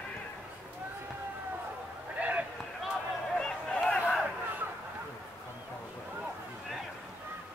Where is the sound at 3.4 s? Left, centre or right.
Centre.